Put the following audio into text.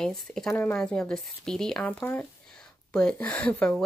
It kind of reminds me of the Speedy Empreinte, but for